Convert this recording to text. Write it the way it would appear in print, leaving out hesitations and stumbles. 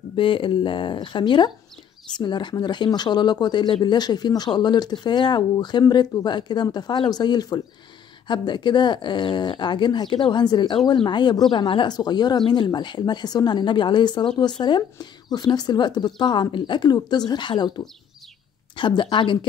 بالخميره. بسم الله الرحمن الرحيم، ما شاء الله لا قوة الا بالله. شايفين ما شاء الله الارتفاع وخمرت وبقى كده متفاعله وزي الفل. هبدأ كده اعجنها كده، وهنزل الأول معايا بربع معلقه صغيرة من الملح. الملح سنة عن النبي عليه الصلاة والسلام، وفي نفس الوقت بتطعم الأكل وبتظهر حلاوته. هبدأ اعجن كده.